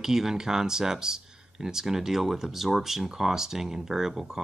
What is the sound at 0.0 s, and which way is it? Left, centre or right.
Speech, centre.